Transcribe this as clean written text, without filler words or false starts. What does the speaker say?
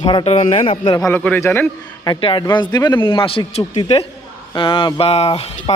ভাড়া টাড়া নেন আপনারা ভালো করে জানেন। একটা অ্যাডভান্স দিবেন এবং মাসিক চুক্তিতে বা।